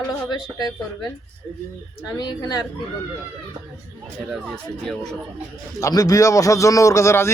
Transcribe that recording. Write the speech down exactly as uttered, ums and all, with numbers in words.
ভালো হবে সেটাই করবেন। আমি এখানে আর কি বলবো? রাজি আছে বিয়ে বসার জন্য। আপনি বিয়ে বসার জন্য ওর কাছে রাজি?